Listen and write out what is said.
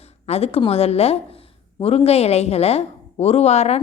அதுக்கு முதல்ல முருங்கை இலைகளை ஒரு வாரம்.